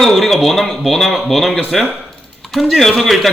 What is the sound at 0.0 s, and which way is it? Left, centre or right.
A man's voice, centre.